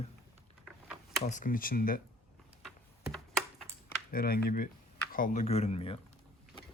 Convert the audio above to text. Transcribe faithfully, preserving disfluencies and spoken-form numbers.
Kaskın içinde herhangi bir kablo görünmüyor.